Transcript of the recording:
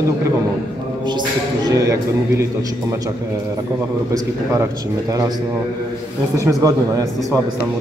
Ukrywam, no, wszyscy, którzy jakby mówili to, czy po meczach Rakowa w europejskich pucharach, czy my teraz, no jesteśmy zgodni, no jest to słaby stan.